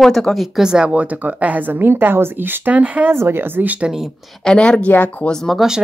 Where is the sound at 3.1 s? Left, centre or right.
Right.